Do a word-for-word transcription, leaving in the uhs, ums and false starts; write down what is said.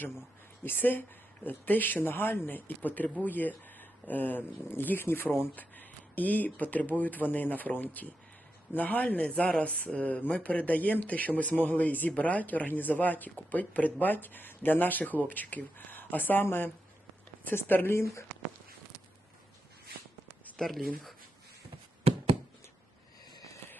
І все те, що нагальне і потребує е, їхній фронт, і потребують вони на фронті. Нагальне зараз е, ми передаємо те, що ми змогли зібрати, організувати, купити, придбати для наших хлопчиків. А саме це Starlink. Starlink.